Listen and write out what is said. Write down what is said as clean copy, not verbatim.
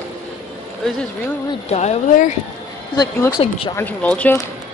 There's this really weird guy over there. He's like, he looks like John Travolta.